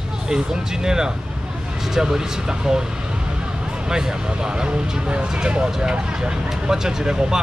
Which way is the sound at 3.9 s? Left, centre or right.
Centre.